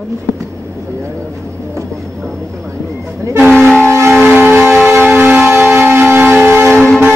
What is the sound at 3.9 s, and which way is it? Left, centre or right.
Civil defense siren, right.